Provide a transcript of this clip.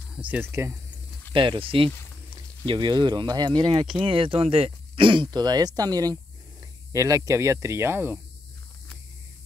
Así es que, pero sí, llovió duro. Vaya, miren, aquí es donde toda esta, miren, es la que había trillado.